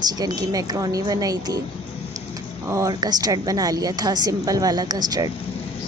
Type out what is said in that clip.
Chicken की macaroni बनाई थी और कस्टर्ड बना लिया था, सिंपल वाला कस्टर्ड।